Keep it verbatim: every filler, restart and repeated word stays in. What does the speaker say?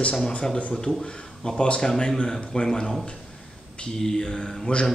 Nécessairement faire de photos, on passe quand même pour un mononcle. Puis euh, moi, j'aime.